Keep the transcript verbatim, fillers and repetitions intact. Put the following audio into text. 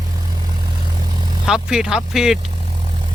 Half feet, half feet.